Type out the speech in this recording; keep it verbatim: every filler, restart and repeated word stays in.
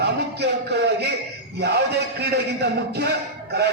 ಪ್ರಾಮುಖ್ಯವಾಗಿ ಯಾವುದೇ ಕ್ರೀಡೆಗಿಂತ ಮುಖ್ಯ ಕರಾಟೆ.